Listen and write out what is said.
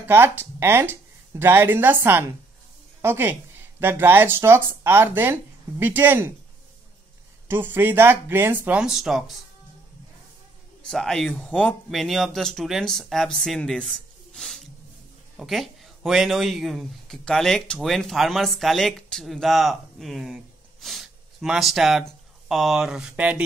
Cut and dried in the sun. Okay, the dried stalks are then beaten to free the grains from stalks. So I hope many of the students have seen this. Okay, when farmers collect the mustard or paddy.